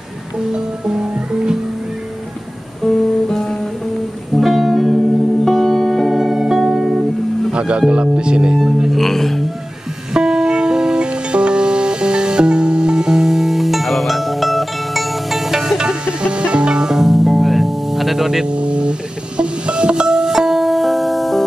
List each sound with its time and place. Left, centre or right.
0.5 s music: right
2.8 s guitar: centre
3.3 s music: centre
4.4 s music: centre
5.6 s music: centre
6.0 s music: centre
7.5 s music: right
7.9 s speech: right
8.5 s singing bowl: centre
8.9 s music: centre
10.1 s music: centre
15.8 s music: right
16.9 s music: centre
18.5 s music: right; by 21.5 s centre